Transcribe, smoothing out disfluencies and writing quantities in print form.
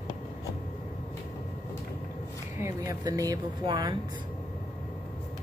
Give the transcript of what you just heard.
Okay, we have the Knave of Wands.